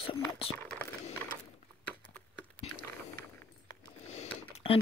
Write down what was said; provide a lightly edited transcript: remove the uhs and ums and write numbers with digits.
So much. And